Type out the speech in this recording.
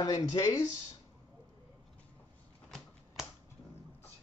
Jonathan Toews.